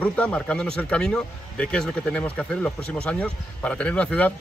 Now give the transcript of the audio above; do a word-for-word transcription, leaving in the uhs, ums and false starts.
Ruta, marcándonos el camino de qué es lo que tenemos que hacer en los próximos años para tener una ciudad.